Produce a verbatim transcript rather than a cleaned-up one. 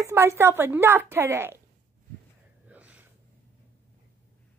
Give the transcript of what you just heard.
Myself enough today.